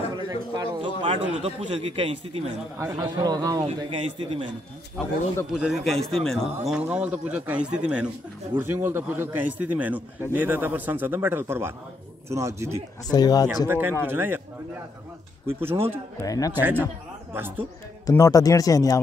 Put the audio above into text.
तो पार्ट तो पूछो कि क्या स्थिति में है, क्या स्थिति में है। अखोड़ तो पूछो कि क्या स्थिति में है, गाँव गाँव तो पूछो क्या स्थिति में है, गुरसिंह तो पूछो क्या स्थिति में है। नेता तो पर संसद में बैठल परवार चुनाव जीती। सही बात। हम तो कहीं पूछना है, कोई पूछणो कहीं ना कहीं ना। बस तो नोटा देण चाहिए।